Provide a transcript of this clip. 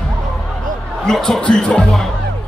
Not top two, top one.